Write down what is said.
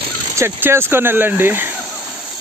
Check చేసుకొని వెళ్ళండి.